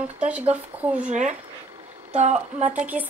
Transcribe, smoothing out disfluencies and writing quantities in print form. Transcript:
Ktoś go wkurzy, to ma takie